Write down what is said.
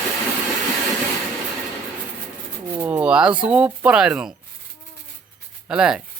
ഓ, അത് സൂപ്പറായിരുന്നു അല്ലേ?